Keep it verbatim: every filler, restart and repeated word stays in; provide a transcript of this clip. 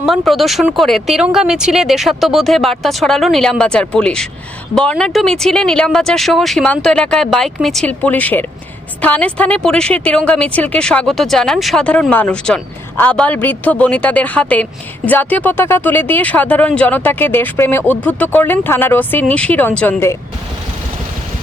সম্মান প্রদর্শন করে তিরঙ্গা মিছিলে দেশাত্মবোধের বার্তা ছড়ালো নিলামবাজার পুলিশ। বর্ণাঢ্য মিছিলে নিলামবাজার সহ সীমান্ত এলাকায় বাইক মিছিল পুলিশের। স্থানে স্থানে পুলিশের তিরঙ্গা মিছিলকে স্বাগত জানান সাধারণ মানুষজন। আবাল বৃদ্ধ বনিতাদের হাতে জাতীয় পতাকা তুলে দিয়ে সাধারণ জনতাকে দেশপ্রেমে উদ্বুদ্ধ করলেন থানার ওসি নিশি রঞ্জন দে।